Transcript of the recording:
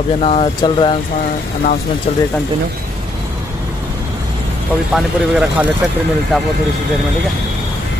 अभी ना चल रहा है, अनाउंसमेंट चल रही है कंटिन्यू। तो अभी पानी पूरी वगैरह खा लेते हैं, फिर मिलते हैं आपको थोड़ी सी देर में, ठीक है।